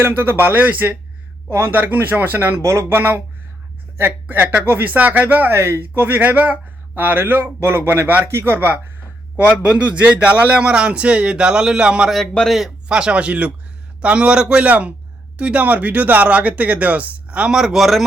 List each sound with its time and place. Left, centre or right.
0.2 s speech: right
1.5 s speech: right
1.7 s speech: right
2.6 s speech: right
2.9 s speech: right
4.3 s speech: right
4.9 s speech: right
5.5 s speech: right
9.7 s a man's voice: right
12.5 s a man's voice: centre
12.9 s speech: centre
17.5 s a man's voice: centre